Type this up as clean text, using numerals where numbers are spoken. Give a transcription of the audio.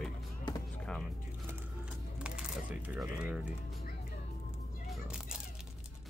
It's common. That's how you figure out the rarity. So.